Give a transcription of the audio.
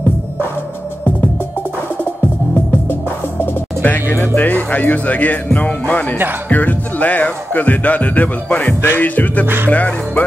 Back in the day, I used to get no money. Nah. Girls used to laugh, cause they thought that it was funny. Days used to be cloudy, but